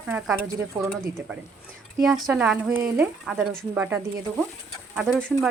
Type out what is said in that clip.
আপনারা কালো জিরে ফোড়নও দিতে পারেন। পেঁয়াজটা লাল হয়ে এলে আদা রসুন বাটা দিয়ে দেবো। আদা রসুন।